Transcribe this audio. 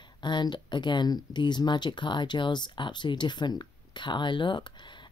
And again, these Magic Cat Eye gels, absolutely different cat eye look.